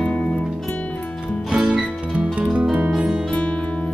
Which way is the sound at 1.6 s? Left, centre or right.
Right.